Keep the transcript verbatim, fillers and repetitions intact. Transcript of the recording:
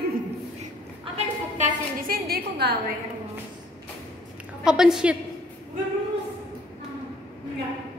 Open book ta Cindy, Cindy ku gawe. Open sheet. Enggak.